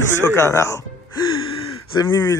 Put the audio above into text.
Seu canal. Você me